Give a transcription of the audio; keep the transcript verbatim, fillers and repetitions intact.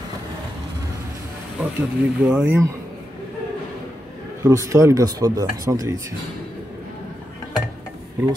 Отодвигаем. Хрусталь, господа, смотрите.